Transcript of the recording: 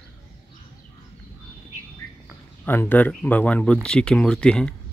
अंदर भगवान बुद्ध जी की मूर्ति है।